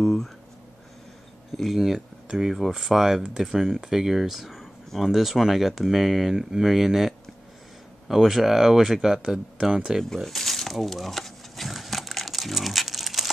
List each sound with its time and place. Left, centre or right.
0.0 s speech: centre
1.5 s speech: centre
10.0 s a sound: centre